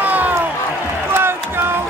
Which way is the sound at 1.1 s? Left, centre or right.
Right.